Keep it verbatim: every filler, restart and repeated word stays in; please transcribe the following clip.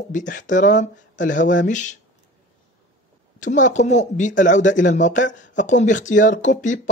باحترام الهوامش. ثم أقوم بالعودة إلى الموقع، أقوم باختيار copy.